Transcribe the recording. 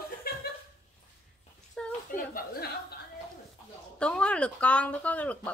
So cute. Bự hả? Tôi không có lược con, tôi có cái lược bự.